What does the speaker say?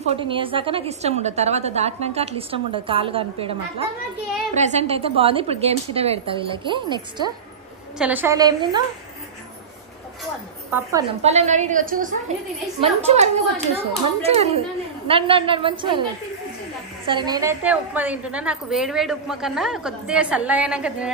14 years దాకా నాకు ఇష్టం ఉండదు, తర్వాత దాటినాక అట్లా ఇష్టం ఉండదు కాలు కనిపించడం అట్లా. ప్రెసెంట్ అయితే బాగుంది. ఇప్పుడు గేమ్స్ ఇటే పెడతా వీళ్ళకి. నెక్స్ట్ చలశాయలు ఏం తిన్నావు? పప్పు అన్నం. పల్లె నడి వచ్చి కూర్చో, మంచి వరకు వచ్చేసావు, మంచిగా నన్ను నన్ను మంచిగా. సరే నేనైతే ఉప్మా తింటున్నా. నాకు వేడి వేడి ఉప్మా కన్నా కొద్దిగా చల్ల అయినాక.